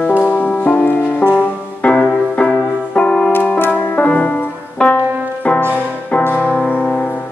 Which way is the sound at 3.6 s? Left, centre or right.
Left.